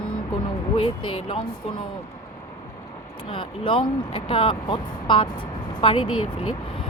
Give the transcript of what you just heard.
কোনো ওয়েতে, লং একটা পাথ পাড়ি দিয়ে ফেলি।